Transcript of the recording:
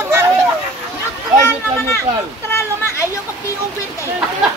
Ay, neutral, neutral. Neutral naman. Ayaw pag-tiubin kay.